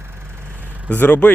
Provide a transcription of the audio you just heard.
Зроби.